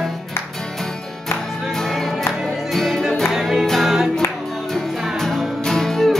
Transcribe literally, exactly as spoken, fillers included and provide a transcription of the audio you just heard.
Lives in a very bad part of town.